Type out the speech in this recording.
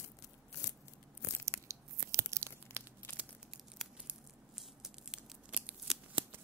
(no speech)